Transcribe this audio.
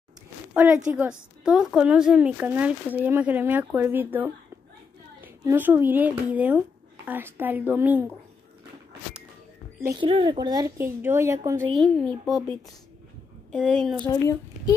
Hola chicos, todos conocen mi canal que se llama Jeremías Cuervito. No subiré video hasta el domingo. Les quiero recordar que yo ya conseguí mi Poppits, es de dinosaurio. Y